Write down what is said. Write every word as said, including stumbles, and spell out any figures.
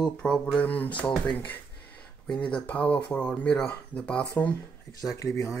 Problem solving. We need the power for our mirror in the bathroom, exactly behind.